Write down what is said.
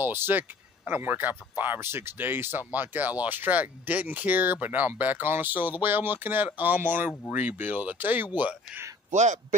I was sick. I didn't work out for 5 or 6 days, something like that. I lost track, didn't care, but now I'm back on it. So the way I'm looking at it, I'm on a rebuild. I tell you what, flat.